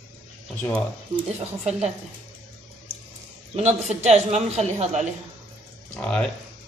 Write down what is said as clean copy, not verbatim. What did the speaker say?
وشو هذا؟ نضيف اخو فلاته. بننظف الدجاج، ما بنخلي هذا عليها. هاي.